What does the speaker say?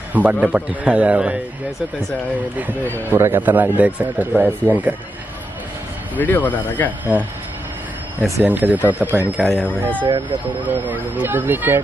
Birthday party में आया हुआ है, जैसे तैसे आए दिख नहीं रहा। पूरा खतरनाक देख सकते हैं, पूरा एशियन का वीडियो बना रहा क्या? हाँ, एशियन का जूता वूता पहन के आया हुआ है। एशियन का थोड़ी डुप्लीकेट।